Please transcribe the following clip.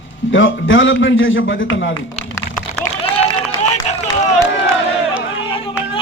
Development చేసే బాధ్యత నాది.